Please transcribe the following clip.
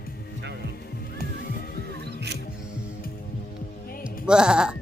Bah.